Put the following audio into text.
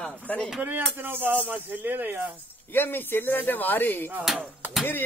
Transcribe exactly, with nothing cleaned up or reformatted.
కానీ ఒక్కరిని అతను బావ మా చెల్లెలయ్యా. ఇక మీ చెల్లెలంటే వారి మీరు.